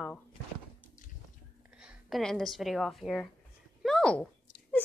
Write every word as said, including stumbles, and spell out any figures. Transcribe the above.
I'm gonna end this video off here. No!